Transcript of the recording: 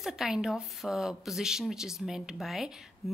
The kind of position which is meant by.